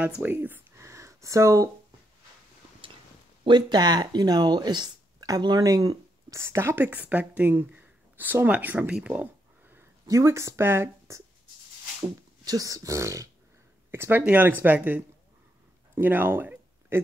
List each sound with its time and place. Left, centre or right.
0.2 s speech: right
0.7 s a sound: right
3.4 s speech: right
6.4 s speech: right
10.0 s speech: right
12.4 s speech: right
13.8 s speech: right
15.9 s a sound: right